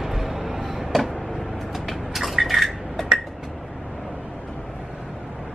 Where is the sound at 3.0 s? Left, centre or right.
Centre.